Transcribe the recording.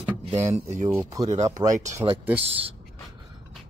Then you put it upright like this.